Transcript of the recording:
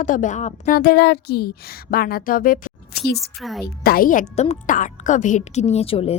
তবে আপনাদের আর কি বানাতে হবে ফিশ ফ্রাই, তাই একদম টাটকা ভেটকি নিয়ে চলে।